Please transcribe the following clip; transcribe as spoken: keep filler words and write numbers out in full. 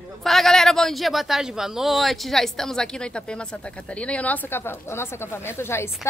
Fala galera, bom dia, boa tarde, boa noite. Já estamos aqui no Itapema, Santa Catarina, e o nosso, o nosso acampamento já está.